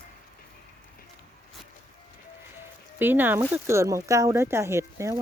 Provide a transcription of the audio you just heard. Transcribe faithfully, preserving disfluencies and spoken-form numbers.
ปีหน้ามันก็เกิดหม่องเก่าเด้อจ้ะเห็ดแนว